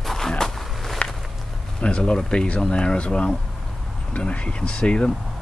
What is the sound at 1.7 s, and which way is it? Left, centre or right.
Speech, left.